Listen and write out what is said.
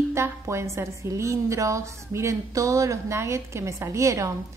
Pueden ser cilindros. Miren todos los nuggets que me salieron.